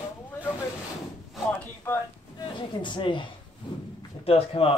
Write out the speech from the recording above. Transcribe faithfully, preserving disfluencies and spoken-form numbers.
A little bit wonky, but as you can see, it does come out.